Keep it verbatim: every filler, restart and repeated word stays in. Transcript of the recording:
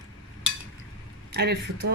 على الفطار.